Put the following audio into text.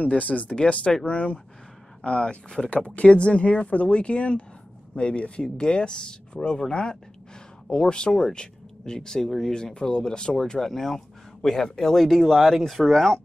This is the guest stateroom. You can put a couple kids in here for the weekend, maybe a few guests for overnight, or storage. As you can see, we're using it for a little bit of storage right now. We have LED lighting throughout.